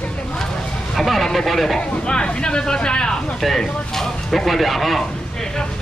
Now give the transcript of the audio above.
阿嬷人无看到无？喂，你那边刷车啊？对，拢看到吼。